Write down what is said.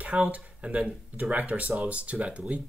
count and then direct ourselves to that delete.